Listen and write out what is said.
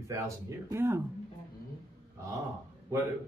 2,000 years. Yeah. Ah. What?